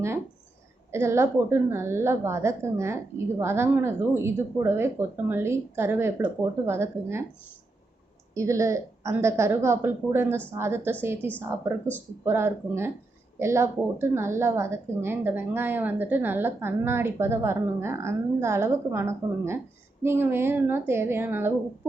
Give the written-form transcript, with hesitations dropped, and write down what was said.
இதெல்லாம் போட்டு நல்லா வதக்குங்க. இது வதங்கினதும் இது கூடவே கொத்தமல்லி, கருவேப்பிலை போட்டு வதக்குங்க. இதில் அந்த கருவேப்பில் கூட இந்த சாதத்தை சேர்த்தி சாப்பிட்றதுக்கு சூப்பராக இருக்குங்க. எல்லாம் போட்டு நல்லா வதக்குங்க. இந்த வெங்காயம் வந்துட்டு நல்லா கண்ணாடி பதம் வரணுங்க. அந்த அளவுக்கு வணக்கணுங்க. நீங்கள் வேணும்னா தேவையான அளவு உப்பு.